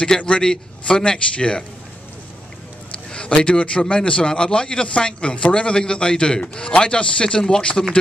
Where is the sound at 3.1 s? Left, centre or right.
Left.